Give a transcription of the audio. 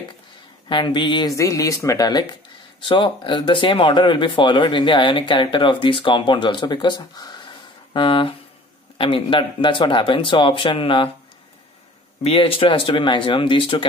And B is the least metallic. So the same order will be followed in the ionic character of these compounds also, because I mean that's what happens. So option BH2 has to be maximum. These two